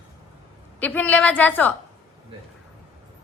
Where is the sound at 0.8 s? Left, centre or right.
Centre.